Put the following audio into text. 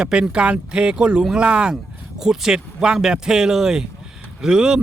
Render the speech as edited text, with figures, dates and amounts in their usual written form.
จะเป็นการเทก้นหลุมข้างล่าง ขุดเสร็จวางแบบเทเลย หรือ